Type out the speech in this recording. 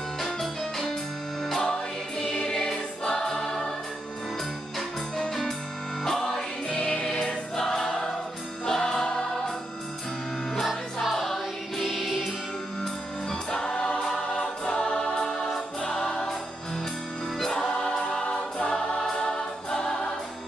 All you need is love. All you need is love, love. Love is all you need. Love, love, love. Love, love, love.